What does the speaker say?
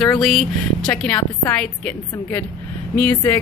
Early, checking out the sights, getting some good music.